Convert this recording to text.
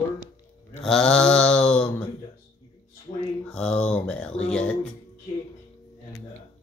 Home. Swing, Home, Elliot. Throw, you can kick, and.